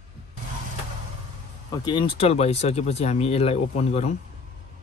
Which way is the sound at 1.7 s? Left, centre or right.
Centre.